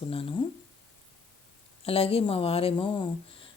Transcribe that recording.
అలాగే మా వారేమో.